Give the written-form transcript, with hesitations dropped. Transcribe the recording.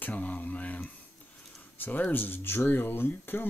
Come on, man. So there's his drill. You come